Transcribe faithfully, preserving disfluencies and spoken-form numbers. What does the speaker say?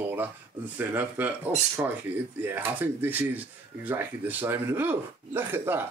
Smaller and thinner, but oh crikey, it, yeah, I think this is exactly the same. And oh, look at that.